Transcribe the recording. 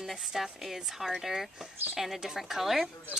This stuff is harder and a different color.